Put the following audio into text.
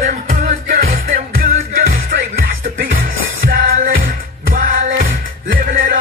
Them hood girls, them good girls, straight masterpieces. Styling, wildin', living it up.